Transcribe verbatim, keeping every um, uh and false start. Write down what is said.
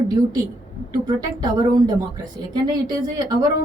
Duty to protect our own democracy, ಯಾಕೆಂದರೆ it is our own.